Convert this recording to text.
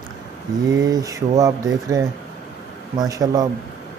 ये शो आप देख रहे हैं, माशाल्लाह।